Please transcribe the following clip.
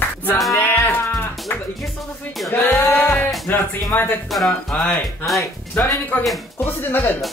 残念。なんかいけそうな雰囲気だね。じゃあ次前田から。はい。はい。誰にかけんの？今年で仲良くなっ